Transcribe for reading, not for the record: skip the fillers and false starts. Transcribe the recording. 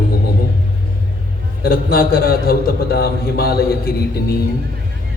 ಮುಹುಃ. Ratnakar ಧೌತಪದಾಂ Himalaya ಕಿರೀಟಿನೀಂ.